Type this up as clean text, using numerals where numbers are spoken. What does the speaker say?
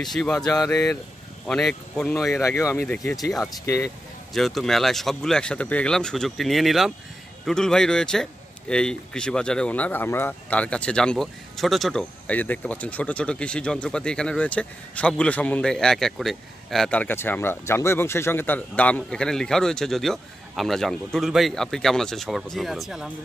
কৃষি বাজারের অনেক পণ্য এর আগেও আমি দেখিয়েছি, আজকে যেহেতু মেলায় সবগুলো একসাথে পেয়ে গেলাম, সুযোগটি নিয়ে নিলাম। টুটুল ভাই রয়েছে এই কৃষি বাজারে ওনার, আমরা তার কাছে জানবো। ছোট ছোট এই যে দেখতে পাচ্ছেন ছোট ছোট কৃষি যন্ত্রপাতি এখানে রয়েছে, সবগুলো সম্বন্ধে এক এক করে তার কাছে আমরা জানবো এবং সেই সঙ্গে তার দাম এখানে লেখা রয়েছে যদিও আমরা জানবো। টুটুল ভাই, আপনি কেমন আছেন? সবার প্রথমে বলুন।